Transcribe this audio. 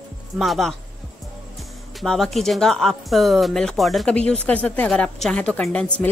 मावा। मावा की जगह आप मिल्क पाउडर का भी यूज़ कर सकते हैं, अगर आप चाहें तो कंडेंस मिल्क।